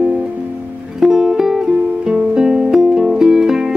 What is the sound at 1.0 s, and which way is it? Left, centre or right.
Music, centre.